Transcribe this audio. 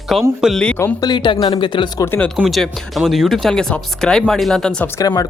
Complete ಆಗಿ ನಾನು ನಿಮಗೆ ತಿಳಿಸ್ಕೊಡ್ತೀನಿ. ಅದಕ್ಕೂ ಮುಂಚೆ ನಮ್ಮೊಂದು ಯೂಟ್ಯೂಬ್ ಚಾನಲ್ಗೆ ಸಬ್ಸ್ಕ್ರೈಬ್ ಮಾಡಿಲ್ಲ ಅಂತ ಸಬ್ಸ್ಕ್ರೈಬ್.